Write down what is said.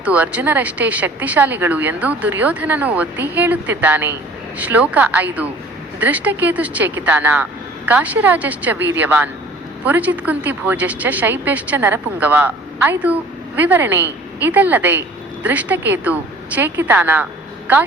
ಅರ್ಜುನರಷ್ಟೇ ಶಕ್ತಿಶಾಲಿಗಳು ಎಂದು ದುರ್ಯೋಧನನು ಒತ್ತಿ ಹೇಳುತ್ತಿದ್ದಾನೆ. ಶ್ಲೋಕ 5. ಧೃಷ್ಟಕೇತುಶ್ಚೇಕಿತಾನ ಕಾಶಿರಾಜಶ್ಚ ವೀರ್ಯವಾನ್ ಪುರುಜಿತ್ಕುಂತಿ ಭೋಜಶ್ಚ ಶೈಬ್ಯಶ್ಚ ನರಪುಂಗವ. 5. ವಿವರಣೆ. ಇದಲ್ಲದೆ ಧೃಷ್ಟಕೇತು, ಚೇಕಿತಾನ,